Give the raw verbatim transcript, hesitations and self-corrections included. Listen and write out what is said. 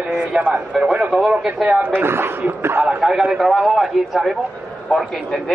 Llamar. Pero bueno, todo lo que sea beneficio a la carga de trabajo, allí estaremos, porque entendemos.